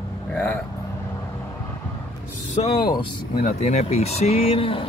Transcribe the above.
Yeah. So, mira, tiene piscina.